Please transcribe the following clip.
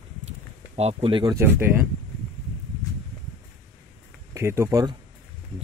आपको लेकर चलते हैं खेतों पर।